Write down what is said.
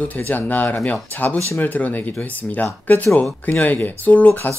되지 않나 라며 자부심을 드러내기도 했습니다. 끝으로 그녀에게 솔로 가수